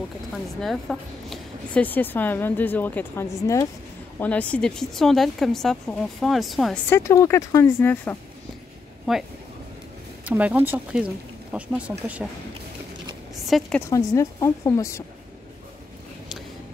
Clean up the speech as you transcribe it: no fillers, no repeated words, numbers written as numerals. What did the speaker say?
99. Celles-ci, elles sont à 22,99 €. On a aussi des petites sandales comme ça pour enfants. Elles sont à 7,99 €. Ouais. Ma grande surprise. Franchement, elles sont pas chères. 7,99 € en promotion.